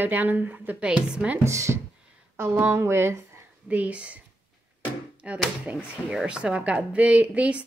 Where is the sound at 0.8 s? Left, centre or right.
Centre.